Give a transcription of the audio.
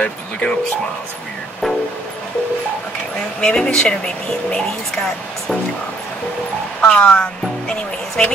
But look at him smile, it's weird. Okay, maybe we shouldn't be mean. Maybe he's got something wrong with him. Anyways, maybe.